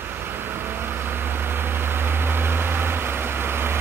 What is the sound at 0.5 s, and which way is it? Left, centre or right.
Vehicle, right.